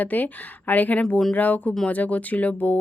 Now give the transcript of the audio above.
আর এখানে বোনরাও খুব মজা করছিল, বোন।